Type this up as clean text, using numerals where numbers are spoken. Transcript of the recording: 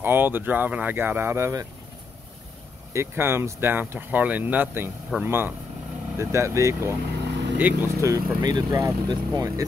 All the driving I got out of it, it comes down to hardly nothing per month that that vehicle equals to for me to drive to this point.